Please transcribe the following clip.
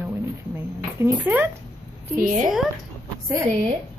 Know any commands. Can you sit? Do you sit? Sit. Sit.